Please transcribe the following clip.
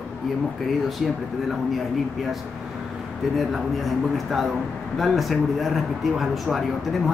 Y hemos querido siempre tener las unidades limpias, tener las unidades en buen estado, dar las seguridades respectivas al usuario. Tenemos